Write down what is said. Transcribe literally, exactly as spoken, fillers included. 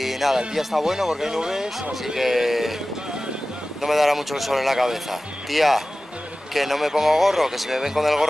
Y nada, el día está bueno porque hay nubes, así que no me dará mucho el sol en la cabeza. Tía, que no me pongo gorro, que si me ven con el gorro.